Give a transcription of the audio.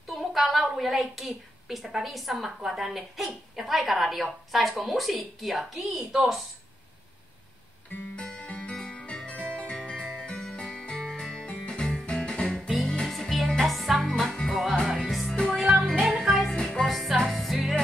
Tuu mukaan lauluun ja leikkiin. Pistäpä 5 sammakkoa tänne. Hei, ja Taikaradio, saisko musiikkia? Kiitos! Viisi pientä sammakkoa istui lammen kaislikossa.